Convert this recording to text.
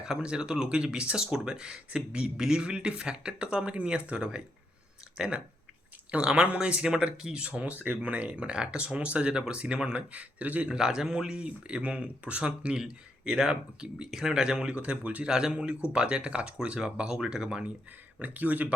দেখাবেন সেটা তো লোকে যে বিশ্বাস করবে, সে বিলিভেবিলিটি ফ্যাক্টরটা তো আপনাকে নিয়ে আসতে হবে ভাই, তাই না? এবং আমার মনে হয় সিনেমাটার কী সমস্যা, মানে মানে একটা সমস্যা যেটা বলে সিনেমার নয়, সেটা হচ্ছে রাজামৌলি এবং প্রশান্ত নীল, এরা এখানে আমি রাজামৌলির কথাই বলছি, রাজামৌলি খুব বাজে একটা কাজ করেছে বাহুবলীটাকে বানিয়ে। মানে কী হয়েছে?